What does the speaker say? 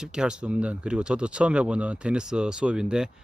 쉽게 할 수 없는, 그리고 저도 처음 해보는 테니스 수업인데.